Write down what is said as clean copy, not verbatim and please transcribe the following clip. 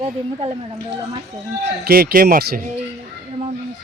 কে কে মারছে? এই।